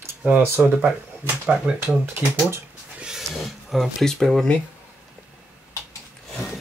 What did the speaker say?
So the backlit on the keyboard. Please bear with me.